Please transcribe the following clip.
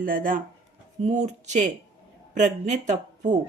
ಮೂರ್ಛೆ, ಪ್ರಜ್ಞೆ ತಪ್ಪು.